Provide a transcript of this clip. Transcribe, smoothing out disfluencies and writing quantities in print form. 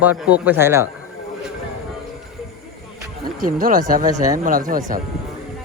บอสปุ๊กไปไสแล้ว มันถิ่มโทรศัพท์ไปไสมันบ่รับโทรศัพท์